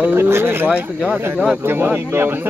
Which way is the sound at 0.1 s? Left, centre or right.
Right.